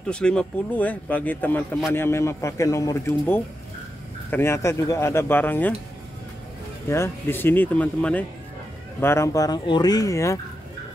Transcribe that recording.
150 bagi teman-teman yang memang pakai nomor jumbo. Ternyata juga ada barangnya ya di sini teman-teman ya. Barang-barang ori ya.